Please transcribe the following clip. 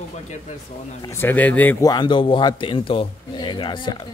Con cualquier persona, viejo. Sé desde cuándo vos atento. Desgraciado.